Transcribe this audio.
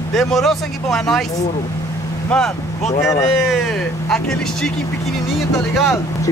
Demorou, sangue bom? É nóis. Demorou. Mano, vou querer aquele chicken pequenininho, tá ligado?